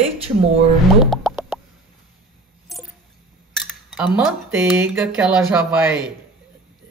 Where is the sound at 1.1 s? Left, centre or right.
Centre.